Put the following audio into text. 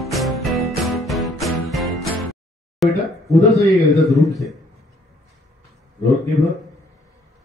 बेटा उधर से, इधर रूम से। Roll camera.